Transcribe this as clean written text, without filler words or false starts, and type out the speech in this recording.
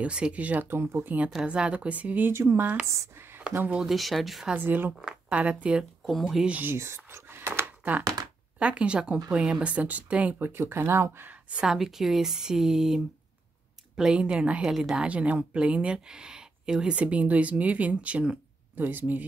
Eu sei que já tô um pouquinho atrasada com esse vídeo, mas não vou deixar de fazê-lo para ter como registro, tá? Pra quem já acompanha há bastante tempo aqui o canal, sabe que esse planner, na realidade, né, um planner, eu recebi em 2020.